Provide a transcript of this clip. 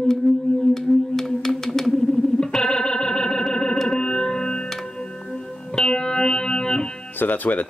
So that's where the